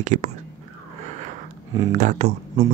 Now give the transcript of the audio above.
Equipos. Dato número.